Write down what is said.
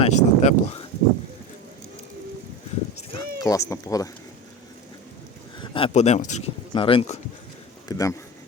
Сонячно, тепло. Ось така класна погода. А подивимось трошки на ринку. Підемо.